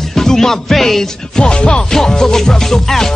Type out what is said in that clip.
Through my veins, pump, pump, pump, rubber breath so.